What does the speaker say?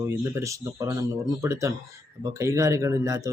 എന്ന് പരിശുദ്ധ ഖുർആൻ നമ്മൾ ഓർമ്മപ്പെടുത്താണ്. അപ്പോൾ കൈകാലുകളില്ലാത്ത.